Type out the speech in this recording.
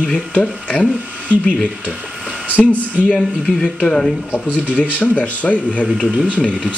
Vector and EP vector. Since E and EP vector are in opposite direction, that's why we have introduced a negative.